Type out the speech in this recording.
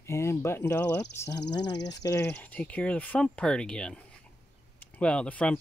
And buttoned all up, and then I just gotta take care of the front part again. Well, the front